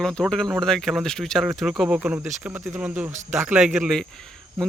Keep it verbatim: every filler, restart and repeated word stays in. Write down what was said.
ಕೆಲವೊಂದು ತೋಟಗಳು ನೋಡಿದಾಗ ಕೆಲವೊಂದಿಷ್ಟು ವಿಚಾರಗಳು ತಿಳ್ಕೊಬೇಕು ಅನ್ನೋ ಉದ್ದೇಶಕ್ಕೆ ಮತ್ತು ಇದನ್ನೊಂದು ದಾಖಲೆ ಆಗಿರಲಿ. ಮುಂದೆ.